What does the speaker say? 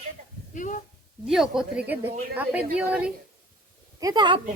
પીવો. દિયો કોથરી કે દે આપે દિયો ઓરી કે તો આપો.